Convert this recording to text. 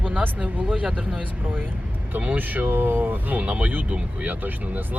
У нас не було ядерної зброї? Тому що, ну, на мою думку, я точно не знаю.